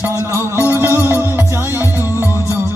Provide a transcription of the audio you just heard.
চলো গুরু যাই দুজন।